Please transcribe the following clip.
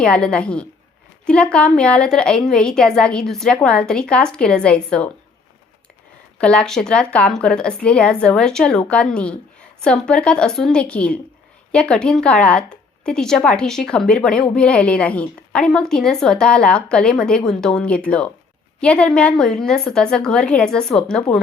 मिळालं नाही. तिला काम मिळालं तर ऐनवेळी त्या जागी दुसऱ्या कोणाला तरी कास्ट केलं जायचं. कलाक्षेत्रात काम करत असलेल्या जवळच्या लोकांनी संपर्कात असून देखील या कठीण काळात ते तिच्या पाठीशी खंबीरपणे उभे राहिले नाहीत आणि मग तिनं स्वतःला कलेमध्ये गुंतवून घेतलं. या दरम्यान मयुरीनं स्वतःचं घर घेण्याचं स्वप्न पूर्ण.